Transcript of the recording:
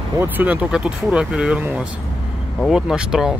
Вот сегодня только тут фура перевернулась. А вот наш трал.